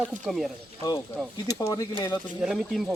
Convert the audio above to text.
खूप कमी आहे. हो का? किती फवारणी केली याला तुम्ही? याला मी तीन.